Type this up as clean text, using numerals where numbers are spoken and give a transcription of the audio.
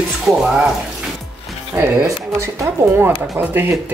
Descolado. É, esse negócio aqui tá bom, ó, tá quase derretendo.